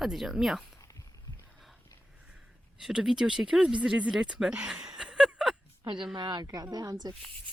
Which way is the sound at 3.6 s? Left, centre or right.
Right.